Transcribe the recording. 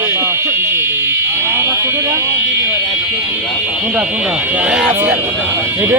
কোনটা কোনটা? এটা।